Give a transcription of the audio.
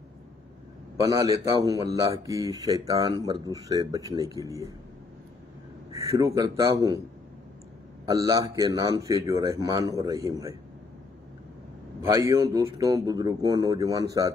पना लेता हूँ अल्लाह की शैतान मरदूद से बचने के लिए। शुरू करता हूँ अल्लाह के नाम से जो रहमान और रहीम है। भाइयों, दोस्तों, बुजुर्गों, नौजवान साथी।